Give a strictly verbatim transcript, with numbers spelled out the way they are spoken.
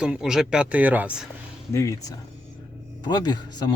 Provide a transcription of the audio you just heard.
Уже п'ятий раз. Дивіться. Пробіг само.